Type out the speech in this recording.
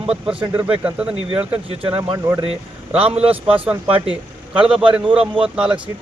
90% ಇರ್ಬೇಕಂತಂದ್ರೆ ನೀವು ಹೇಳ್ಕೊಂಡು ಯೋಚನೆ ಮಾಡಿ ನೋಡ್ರಿ. ರಾಮ್ವಿಲಾಸ್ ಪಾಸ್ವಾನ್ ಪಾರ್ಟಿ ಕಳೆದ ಬಾರಿ 134 ಸೀಟ್.